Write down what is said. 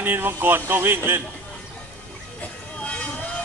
นิลมังกรก็วิ่งเล่น